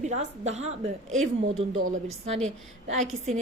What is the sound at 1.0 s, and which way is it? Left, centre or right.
Speech, right.